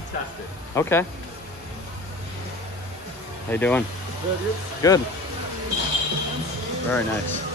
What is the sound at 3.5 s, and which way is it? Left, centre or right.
Speech, centre.